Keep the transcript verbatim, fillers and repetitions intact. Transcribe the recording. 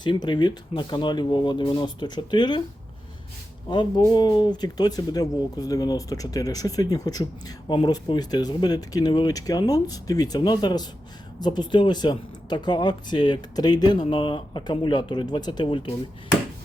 Всім привіт! На каналі Вова дев'яносто чотири або в Тіктоці буде Вовкус дев'яносто чотири. Що сьогодні хочу вам розповісти? Зробити такий невеличкий анонс. Дивіться, в нас зараз запустилася така акція, як трейдин на акумулятори двадцятивольтові.